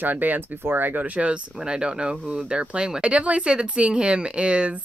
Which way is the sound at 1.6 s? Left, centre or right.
Centre.